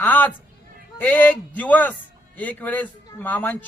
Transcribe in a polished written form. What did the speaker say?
आज एक दिवस एक वेळेस मामांची.